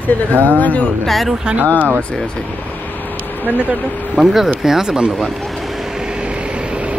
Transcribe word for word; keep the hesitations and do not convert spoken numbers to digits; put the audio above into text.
हाँ, जो टायर उठाने। हाँ वैसे वैसे बंद कर दो, बंद कर देते हैं, यहाँ से बंद होगा।